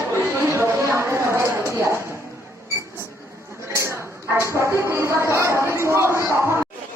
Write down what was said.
সেই ব্রতে আমরা সবাই ব্রতী আছি। আর সঠিক নির্বাচন, সঠিক পুরুষ কখন।